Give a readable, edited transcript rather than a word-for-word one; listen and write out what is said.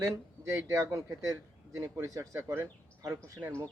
যে এই ড্রাগন ক্ষেতের যিনি পরিচর্যা করেন ফারুক হোসেনের মুখ।